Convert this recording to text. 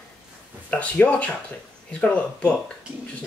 That's your chaplain. He's got a little book, which is